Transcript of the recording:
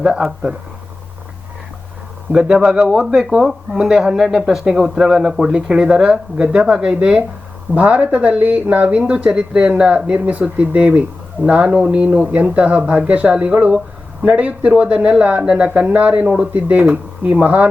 ಆಗ್ತದೆ. ಗದ್ಯ ಭಾಗ ಓದಬೇಕು. ಮುಂದೆ 12ನೇ ಪ್ರಶ್ನೆಗೆ ಉತ್ತರಗಳನ್ನು ಕೊಡ್ಲಿಕ್ಕೆ ಹೇಳಿದ್ದಾರೆ. ಗದ್ಯ ಭಾಗ ಇದೆ. ಭಾರತದಲ್ಲಿ ನಾವಿಂದು ಚರಿತ್ರೆಯನ್ನ ನಿರ್ಮಿಸುತ್ತಿದ್ದೇವೆ. ನಾನು ನೀನು ಎಂತಹ ಭಾಗ್ಯಶಾಲಿಗಳು! ನಡೆಯುತ್ತಿರುವುದನ್ನೆಲ್ಲ ನನ್ನ ಕಣ್ಣಾರೆ ನೋಡುತ್ತಿದ್ದೇವೆ. ಈ ಮಹಾನ್.